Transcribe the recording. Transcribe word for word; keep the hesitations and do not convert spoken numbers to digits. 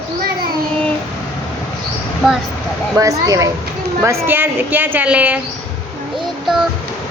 બસ. બસ કહેવાય. બસ ક્યાં ક્યાં ચાલે? એ તો.